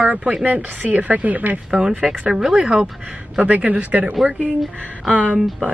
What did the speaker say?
Appointment to see if I can get my phone fixed. I really hope that they can just get it working. But